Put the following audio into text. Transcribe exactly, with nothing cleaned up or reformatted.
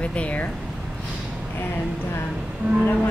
There, and um, I don't want.